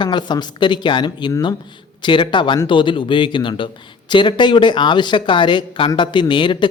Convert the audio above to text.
സംസ്കരിക്കാനും ഇന്നും ചിരട്ട വൻതോതിൽ ഉപയോഗിക്കുന്നുണ്ട്. ചിരട്ടയുടെ ആവശ്യക്കാരെ കണ്ടെത്തി നേരിട്ട്.